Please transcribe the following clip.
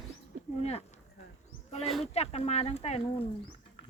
นู่นเนี่ย ก็เลยรู้จักกันมาตั้งแต่นู่น